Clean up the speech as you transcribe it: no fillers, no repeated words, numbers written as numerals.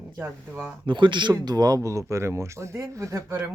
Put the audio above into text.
Як два? Ну хочу, щоб два було переможця. Один буде переможцем.